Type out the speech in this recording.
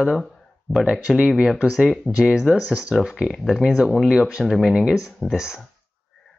But actually we have to say J is the sister of K. That means the only option remaining is this.